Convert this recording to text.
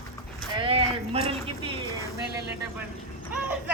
ए, मरेल किती मेलेले डबल.